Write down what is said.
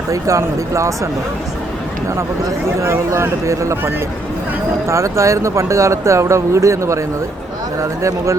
ഈ കാണുന്നത് ഈ ഗ്ലാസ് ഉണ്ടോ, ഇതാണ് അബൂബക്കർ സിദ്ദീഖ് റളിയല്ലാഹുവിന്റെ പേരിലുള്ള പള്ളി. താഴത്തായിരുന്നു പണ്ട് കാലത്ത് അവിടെ വീട് എന്ന് പറയുന്നത്. അതിന്റെ മുകളിൽ.